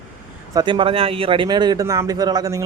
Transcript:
സത്യം പറഞ്ഞാൽ ഈ റെഡിമെയ്ഡ് കിട്ടുന്ന ആംപ്ലിഫയറുകളൊക്കെ നിങ്ങൾ